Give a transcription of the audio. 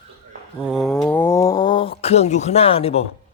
อ๋อ เครื่องอยู่ข้างหน้านี่บ่